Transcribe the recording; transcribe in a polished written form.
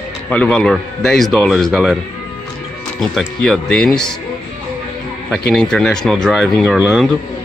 Olha o valor, 10 dólares, galera. Então tá aqui, ó, Denny's. Aqui na International Drive em Orlando.